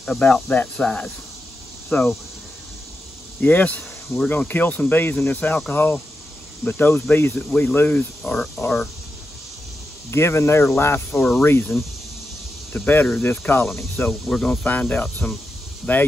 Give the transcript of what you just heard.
About that size. So yes, we're going to kill some bees in this alcohol, but those bees that we lose are giving their life for a reason to better this colony. So we're going to find out some value.